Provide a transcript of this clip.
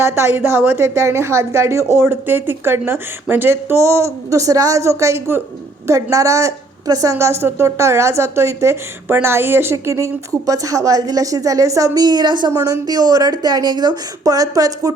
आई धावत येते आणि हातगाडी ओढते तिकडनं. म्हणजे तो दुसरा जो काही घडणारा प्रसंग असतो तो टळला जातो इथे. पण आई अशी की नाही खूपच हवालदिल अशी झाली. समीर असं म्हणून ती ओरडते आणि एकदम पळत पळत.